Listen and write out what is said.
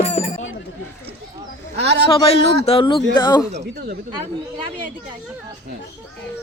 সবাই লুক দাও, লুক দাও।